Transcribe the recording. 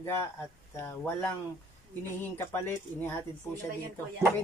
At walang hinihinging kapalit, inihatid po siya dito. Okay.